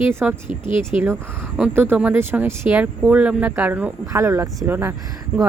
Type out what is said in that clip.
সব ছিটিয়েছিল। তো তোমাদের সঙ্গে শেয়ার করলাম না, কারণ ভালো লাগছিল না।